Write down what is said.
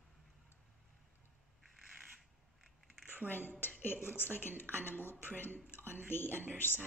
Print. It looks like an animal print on the underside.